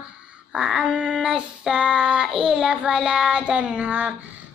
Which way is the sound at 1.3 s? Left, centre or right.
Right.